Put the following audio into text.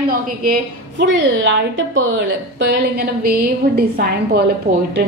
നോക്കിക്കേ, ഫുള്ളായിട്ട് പേൾ ഇങ്ങനെ വേവ് ഡിസൈൻ പോലെ പോയിട്ടുണ്ട്.